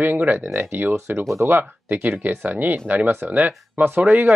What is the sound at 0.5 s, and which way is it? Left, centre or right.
Speech, right.